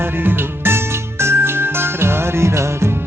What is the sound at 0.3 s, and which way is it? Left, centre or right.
Music, right.